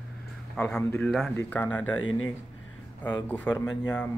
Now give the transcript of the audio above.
Alhamdulillah di Kanada ini governmentnya.